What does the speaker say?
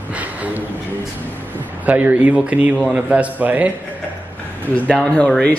Don't even jinx me. Thought you were Evel Knievel on a Vespa, eh? It was downhill race.